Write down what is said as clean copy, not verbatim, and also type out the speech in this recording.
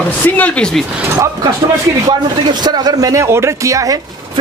Single piece भी। अब customers की रिक्वायरमेंट होती है कि सर अगर मैंने ऑर्डर किया है।